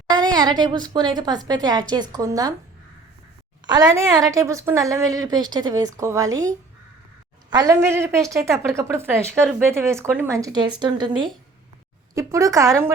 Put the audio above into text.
అలానే అర table spoon అయితే పసుపు అయితే యాడ్ చేసుకుందాం. అలానే అర టేబుల్ స్పూన్ అల్లం వెల్లుల్లి పేస్ట్ అయితే వేసుకోవాలి. అల్లం వెల్లుల్లి పేస్ట్ అయితే అప్పటికప్పుడు ఫ్రెష్గా రుబ్బి అయితే వేసుకోండి, మంచి టేస్ట్ ఉంటుంది. ఇప్పుడు కారం కూడా.